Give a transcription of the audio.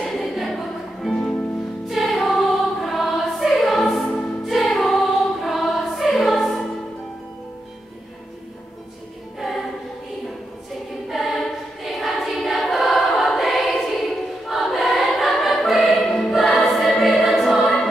In their book. Deo gratias, Deo gratias. They had the uncle taken Ben, the uncle taken Ben. They had he never a lady, a man and a queen. Blessed be the time.